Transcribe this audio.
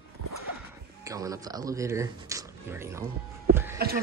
Going up the elevator. You already know.